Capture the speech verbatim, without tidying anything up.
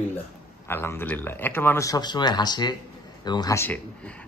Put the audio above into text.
আলহামদুলিল্লাহ। একটা মানুষ সবসময় হাসে এবং হাসে।